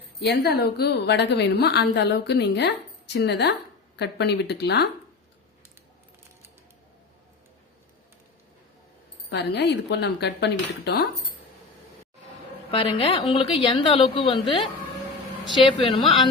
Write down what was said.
எந்த அளவுக்கு வடகம் வேணுமோ அந்த அளவுக்கு நீங்கள் சின்னதாக கட் பண்ணி விட்டுக்கலாம். பாருங்க, இது போல் நம்ம கட் பண்ணி விட்டுக்கிட்டோம். பாருங்க, உங்களுக்கு எந்த அளவுக்கு வந்து ஷேப் வேணுமோ அந்த